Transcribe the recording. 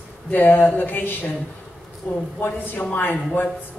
The location. What is your mind?